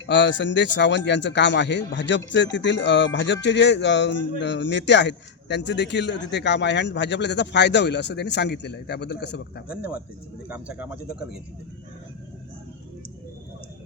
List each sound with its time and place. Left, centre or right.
0.0 s speech: left
9.6 s speech: centre